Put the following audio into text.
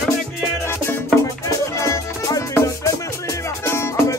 Me quiera, no me quiera. Ay, mírate arriba, a ver.